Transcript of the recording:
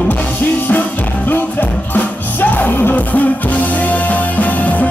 She shook that booty, sure looked good to me.